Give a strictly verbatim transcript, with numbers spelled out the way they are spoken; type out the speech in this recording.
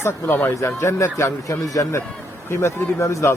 Bulamayız yani. Cennet yani, ülkemiz cennet. Kıymetini bilmemiz lazım.